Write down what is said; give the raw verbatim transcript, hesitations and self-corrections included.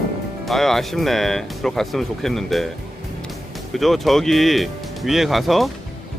아유, 아쉽네. 들어갔으면 좋겠는데. 그죠? 저기 위에 가서.